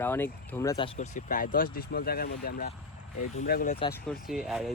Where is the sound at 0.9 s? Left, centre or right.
Left.